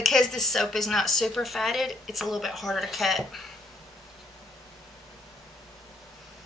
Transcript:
Because this soap is not super fatted, it's a little bit harder to cut.